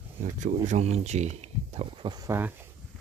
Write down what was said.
Yuav tsum zoo me ntsis thaum fab fab.